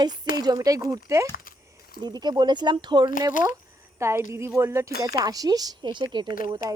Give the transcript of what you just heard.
এসছি এই জমিটাই ঘুরতে। দিদিকে বলেছিলাম থোড় নেব, তাই দিদি বললো ঠিক আছে আসিস, এসে কেটে দেবো। তাই।